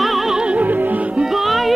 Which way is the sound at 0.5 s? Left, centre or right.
Right.